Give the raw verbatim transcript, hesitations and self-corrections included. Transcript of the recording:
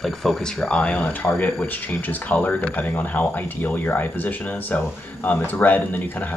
Like focus your eye on a target, which changes color depending on how ideal your eye position is. So um, it's red, and then you kind of have